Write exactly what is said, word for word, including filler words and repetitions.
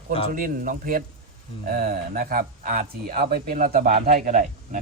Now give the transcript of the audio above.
คนสุรินทร์น้องเพชร เออนะครับ อาจสิเอาไปเป็นรัฐบาลไทยก็ได้นะ